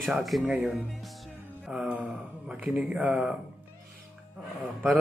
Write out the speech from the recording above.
Sa akin ngayon, makinig para.